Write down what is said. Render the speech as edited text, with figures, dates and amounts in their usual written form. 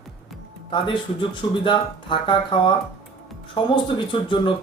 তাদের সুযোগ সুবিধা, থাকা খাওয়া সমস্ত কিছুর জন্য।